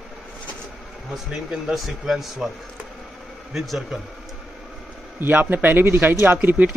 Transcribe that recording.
Muslin के अंदर sequence work with zircon. ये आपने पहले भी दिखाई थी, आपकी रिपीट।